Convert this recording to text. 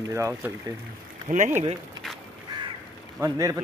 मंदिर आओ चलते हैं। नहीं भाई। मंदिर पे।